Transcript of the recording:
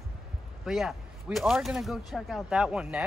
But yeah, we are gonna go check out that one next.